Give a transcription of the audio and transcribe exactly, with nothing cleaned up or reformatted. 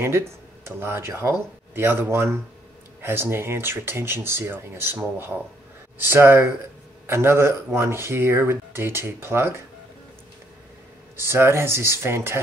The larger hole. The other one has an enhanced retention seal in a smaller hole. So another one here with D T plug. So it has this fantastic